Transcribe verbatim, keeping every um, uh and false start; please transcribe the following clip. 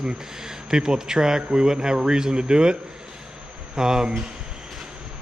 And people at the track, we wouldn't have a reason to do it. Um,